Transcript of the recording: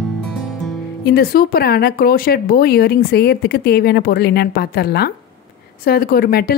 இந்த சூப்பரான க்ரோஷட் போ இயரிங் செய்யறதுக்கு தேவையான பொருள் என்னென்னு பார்த்துடலாம். ஸோ அதுக்கு ஒரு மெட்டல்